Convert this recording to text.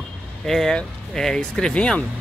escrevendo.